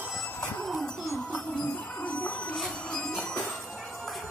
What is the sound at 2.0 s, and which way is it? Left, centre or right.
Music, centre.